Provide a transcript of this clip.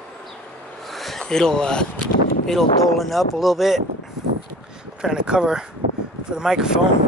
It'll doling up a little bit. I'm trying to cover for the microphone.